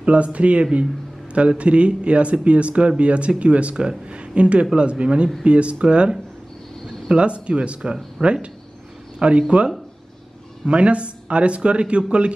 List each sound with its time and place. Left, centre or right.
0.0 s a man's voice: right
10.6 s a man's voice: right